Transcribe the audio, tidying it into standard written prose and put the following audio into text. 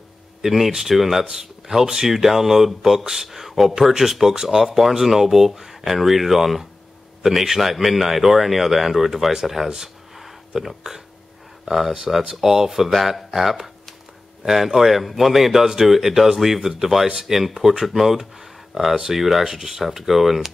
it needs to, and that's helps you download books or purchase books off Barnes & Noble and read it on the Nationite Midnight or any other Android device that has the Nook. So that's all for that app. And oh yeah, one thing it does do, it does leave the device in portrait mode. So you would actually just have to go and